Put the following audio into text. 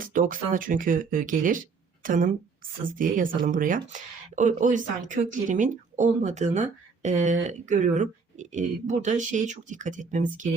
90'a çünkü gelir. Tanımsız diye yazalım buraya. O yüzden köklerimin olmadığını görüyorum. Burada şeye çok dikkat etmemiz gerekiyor.